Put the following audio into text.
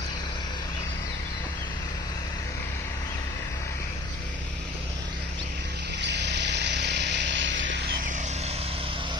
(no speech)